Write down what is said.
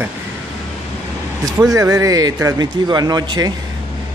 Después de haber transmitido anoche